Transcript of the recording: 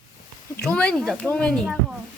쪼맨이다, 쪼맨이.